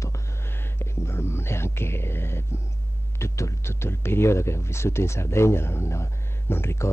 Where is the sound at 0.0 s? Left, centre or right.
Left.